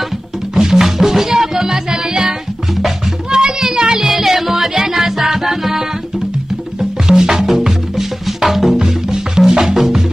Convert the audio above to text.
Ko masaliya. Wani ɲalile mɔ bɛ na saba ma.